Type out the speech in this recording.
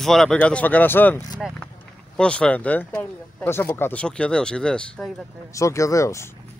Φορά, παιδιά, το Σφαγκαρασάν. Ναι. Πώς φαίνεται; Τέλειο, τέλειο. Δες από κάτω, σοκ και δέος, είδες; Το είδα, το είδα. Σοκ και δέος.